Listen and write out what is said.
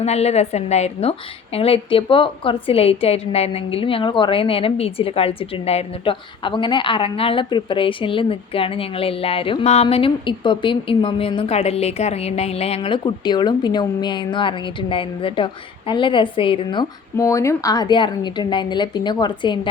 നല്ല രസമുണ്ടായിരുന്നു. ഞങ്ങൾ എത്തിയപ്പോൾ കുറച്ച് ലേറ്റ് ആയിട്ടുണ്ടായിരുന്നെങ്കിലും ഞങ്ങൾ കുറേ നേരം ബീച്ചിൽ കളിച്ചിട്ടുണ്ടായിരുന്നു കേട്ടോ. അപ്പോൾ ഇങ്ങനെ ഇറങ്ങാനുള്ള പ്രിപ്പറേഷനിൽ നിൽക്കുകയാണ് ഞങ്ങളെല്ലാവരും. മാമനും ഇപ്പപ്പയും ഇമ്മമ്മയൊന്നും കടലിലേക്ക് ഇറങ്ങിയിട്ടുണ്ടായില്ല. ഞങ്ങൾ കുട്ടികളും പിന്നെ ഉമ്മയായിരുന്നു ഇറങ്ങിയിട്ടുണ്ടായിരുന്നത് കേട്ടോ. നല്ല രസമായിരുന്നു. മോനും ആദ്യം ഇറങ്ങിയിട്ടുണ്ടായിരുന്നില്ല. പിന്നെ കുറച്ച് കഴിഞ്ഞിട്ടാണ്.